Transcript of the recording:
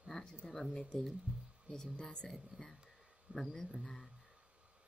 Đó, chúng ta bấm máy tính thì chúng ta sẽ bấm được là.